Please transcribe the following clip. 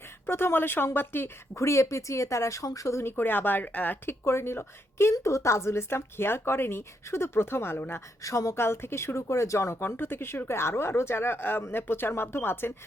প্রথম আলো সংবাদটি ঘুরিয়ে পেঁচিয়ে তারা সংশোধনী করে আবার ঠিক করে নিল। কিন্তু তাজুল ইসলাম খেয়াল করেনি, শুধু প্রথম আলো না, সমকাল থেকে শুরু করে জনকণ্ঠ থেকে শুরু করে আরও আরও যারা প্রচার মাধ্যম আছেন।